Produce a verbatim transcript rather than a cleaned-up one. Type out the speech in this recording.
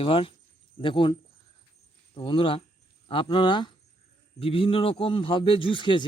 এবার দেখুন তো বন্ধুরা, আপনারা বিভিন্ন রকমভাবে জুস খেয়েছেন।